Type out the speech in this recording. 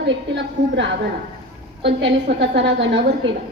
व्यक्तीला खूप राग आला, पण त्याने स्वतःचा राग अनावर केला.